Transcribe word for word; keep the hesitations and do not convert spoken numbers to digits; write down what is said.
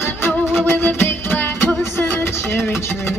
Nowhere with a big black horse and a cherry tree.